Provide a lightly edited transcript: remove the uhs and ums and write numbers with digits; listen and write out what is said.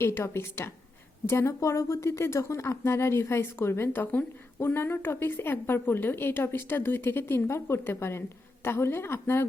এই টপিক্সটা, যেন পরবর্তীতে যখন আপনারা রিভাইজ করবেন তখন অন্যান্য টপিক্স একবার পড়লেও এই টপিক্সটা 2 থেকে 3 বার পড়তে পারেন, তাহলে আপনারা।